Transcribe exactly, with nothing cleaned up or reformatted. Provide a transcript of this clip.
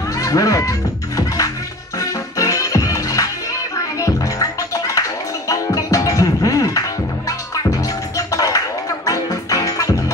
What up? Mm-hmm.